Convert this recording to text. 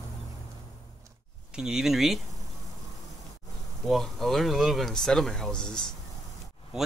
Can you even read? Well, I learned a little bit in settlement houses. What?